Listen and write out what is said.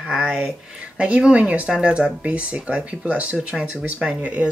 high. Like, even when your standards are basic, like, people are still trying to whisper in your ears.